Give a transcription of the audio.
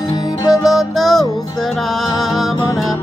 But Lord knows that I'm unhappy.